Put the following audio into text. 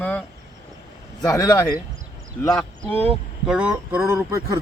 झालेलं आहे. लाखो करोडो रुपये खर्च.